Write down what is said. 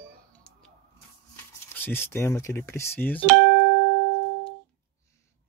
O sistema que ele precisa.